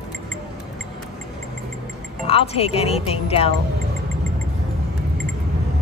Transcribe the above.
I'll take anything, Del.